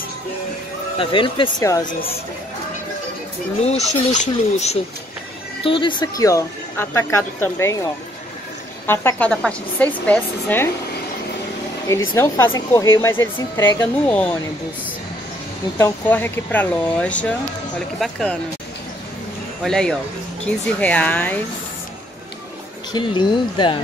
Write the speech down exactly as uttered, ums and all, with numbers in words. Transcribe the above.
Tá vendo, preciosas? Luxo, luxo, luxo. Tudo isso aqui, ó, atacado também, ó. Atacado a partir de seis peças, né? Eles não fazem correio, mas eles entregam no ônibus. Então, corre aqui pra loja. Olha que bacana. Olha aí, ó, quinze reais. Que linda.